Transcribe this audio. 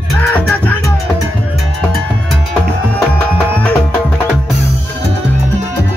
(no speech)